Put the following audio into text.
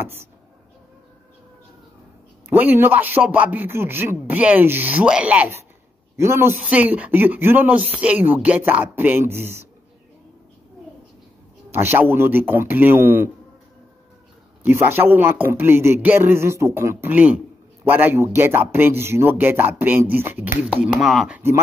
When you never chop barbecue, drink beer, enjoy life. You don't know say you get appendix. Ashawo no dey complain o. If ashawo wan complain, they get reasons to complain. Whether you get appendix, you no get appendix, give the man. The man.